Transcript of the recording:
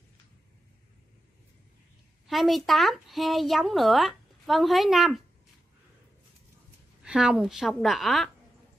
28, hai giống nữa, Vân Huế 5. Hồng sọc đỏ.